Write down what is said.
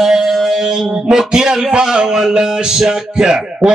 Mo kí àlùfáà wa la ṣàkà.